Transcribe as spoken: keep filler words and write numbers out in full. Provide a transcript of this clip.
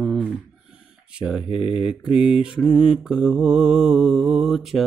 चाहे कृष्ण कहो।